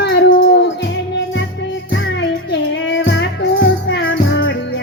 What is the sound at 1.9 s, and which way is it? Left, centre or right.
Music, left.